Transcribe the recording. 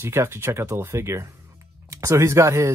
You can actually check out the little figure. So he's got his